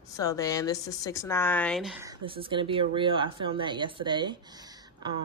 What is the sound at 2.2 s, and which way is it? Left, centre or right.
A woman's voice, centre.